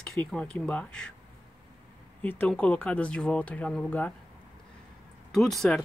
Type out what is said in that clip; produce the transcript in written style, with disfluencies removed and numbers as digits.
Que ficam aqui embaixo. E estão colocadas de volta já no lugar. Tudo certo.